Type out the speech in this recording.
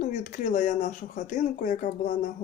Ну, відкрила я нашу хатинку, яка була на